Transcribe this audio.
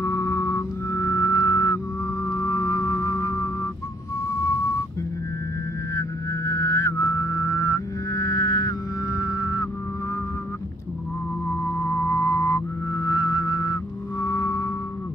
(no speech)